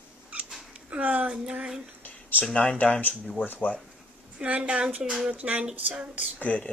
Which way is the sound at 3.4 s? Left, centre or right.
Left.